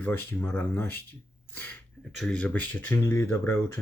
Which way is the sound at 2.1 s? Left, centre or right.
Centre.